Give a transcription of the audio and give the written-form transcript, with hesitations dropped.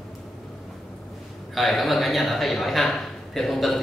Rồi, cảm ơn cả nhà đã theo dõi ha. Thêm thông tin.